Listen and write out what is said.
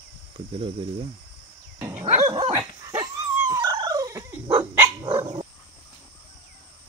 இப்போ தெளிவாக தெரியுதா?